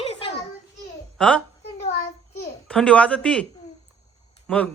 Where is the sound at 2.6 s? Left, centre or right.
Centre.